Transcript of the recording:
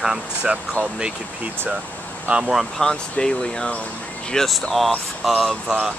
Concept called Naked Pizza. We're on Ponce de Leon, just off of